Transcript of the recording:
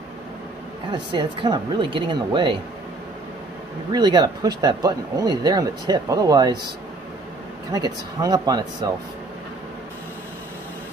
I gotta say, that's kind of really getting in the way. You really gotta push that button only there on the tip, otherwise it kind of gets hung up on itself.